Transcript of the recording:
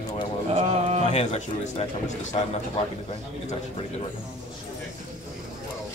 No way I want to lose. My hand's actually really stacked. I'm just deciding not to block anything. It's actually pretty good right now.